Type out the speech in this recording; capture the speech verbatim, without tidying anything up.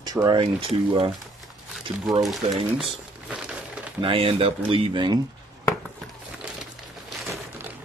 trying to, uh, to grow things, and I end up leaving.